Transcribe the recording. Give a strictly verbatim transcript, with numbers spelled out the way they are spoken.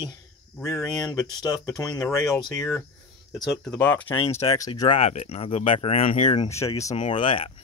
Rear end, but stuff between the rails here that's hooked to the box chains to actually drive it. And I'll go back around here and show you some more of that.